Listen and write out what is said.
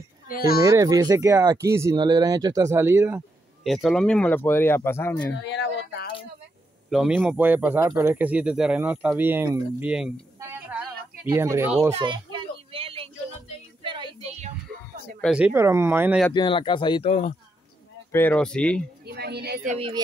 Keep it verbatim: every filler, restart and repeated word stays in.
Y mire, fíjese que aquí, si no le hubieran hecho esta salida, esto lo mismo le podría pasar, mire. Lo hubiera botado. Lo mismo puede pasar, pero es que si este terreno está bien, bien, bien rigoso. Pues sí, pero imagina, ya tiene la casa ahí todo. Pero sí. Imagínese vivir.